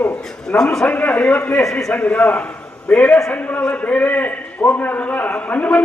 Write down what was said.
ನಮ್ಮ ಸಂಘ 50ನೇ ಇಸ್ವಿ ಸಂಘ, ಬೇರೆ ಸಂಘಗಳೆಲ್ಲ ಬೇರೆ ಕೋಮಿನವರೆಲ್ಲ ಮೊನ್ನೆ ಮೊನ್ನೆ.